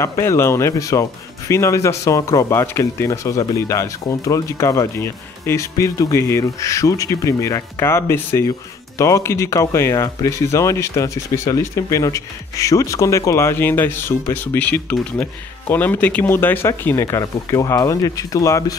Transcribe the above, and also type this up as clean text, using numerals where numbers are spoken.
Apelão, né, pessoal? Finalização acrobática ele tem nas suas habilidades, controle de cavadinha, espírito guerreiro, chute de primeira, cabeceio, toque de calcanhar, precisão à distância, especialista em pênalti, chutes com decolagem e ainda super substitutos, né? Konami tem que mudar isso aqui, né, cara? Porque o Haaland é titular absoluto.